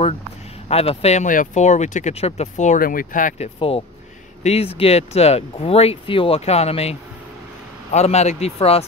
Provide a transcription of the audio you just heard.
I have a family of four. We took a trip to Florida and we packed it full. These get great fuel economy, automatic defrost.